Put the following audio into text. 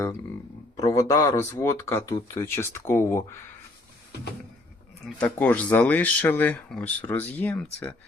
Провода, розводка тут частково також залишили. Ось роз'єм це.